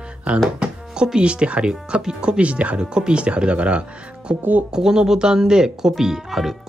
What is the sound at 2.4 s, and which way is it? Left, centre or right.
Speech, right.